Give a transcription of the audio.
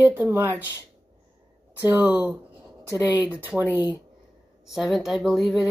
Of March till today, the 27th, I believe it